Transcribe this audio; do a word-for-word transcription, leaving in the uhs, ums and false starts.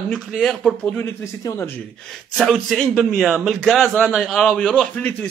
Nucléaire pour produire l'électricité en Algérie. تسعة وتسعين بالمية من الغاز رانا راهو يروح في l'électricité.